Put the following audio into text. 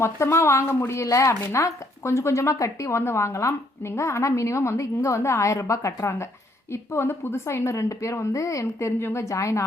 மொத்தமாக வாங்க முடியல அப்படின்னா கொஞ்சம் கொஞ்சமாக கட்டி வந்து வாங்கலாம் நீங்கள். ஆனால் மினிமம் வந்து இங்கே வந்து 1000 ரூபாய் கட்டுறாங்க. இப்போ வந்து புதுசாக இன்னும் 2 பேர் வந்து எனக்கு தெரிஞ்சவங்க ஜாயின்.